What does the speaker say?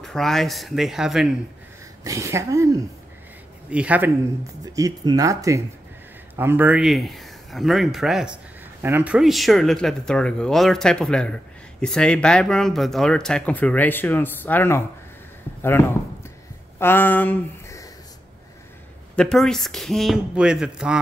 Price, they haven't eaten nothing. I'm very impressed, and I'm pretty sure it looked like the Tortuga. Other type of leather. It's a Vibram, but other type configurations. I don't know. The Perrys came with the thumb.